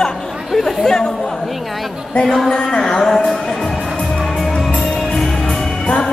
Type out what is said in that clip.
นี่ไง ได้ลงหน้าหนาวแล้ว ครับ.